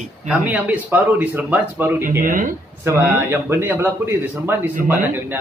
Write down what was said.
Kami ambil separuh di Seremban, separuh di KL. Sebab yang benda yang berlaku di Seremban, di Seremban lah. Kami.